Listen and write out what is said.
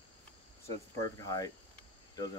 So it's the perfect height, doesn't